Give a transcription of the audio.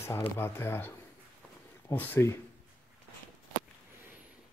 Thought about that. We'll see.